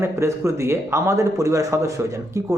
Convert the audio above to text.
Press করে দিয়ে আমাদের পরিবারের সদস্য হয়ে যান। কী?